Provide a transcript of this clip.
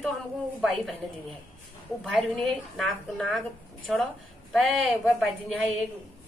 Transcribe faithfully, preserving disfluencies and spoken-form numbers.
तो हमको बाई पहने देनी है, वो बाहर भी नहीं है, नाक नाक छोड़ो पे वह बाजी है एक।